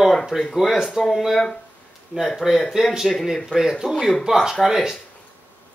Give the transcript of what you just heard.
Prej gojës tonë, në përjetim që e keni përjetu ju bashkarisht.